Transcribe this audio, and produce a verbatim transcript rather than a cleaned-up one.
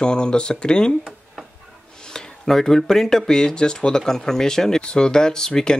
Shown on the screen. Now it will print a page just for the confirmation, so that's we can.